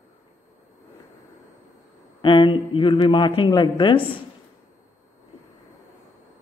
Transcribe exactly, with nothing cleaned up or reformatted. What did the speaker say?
And you will be marking like this.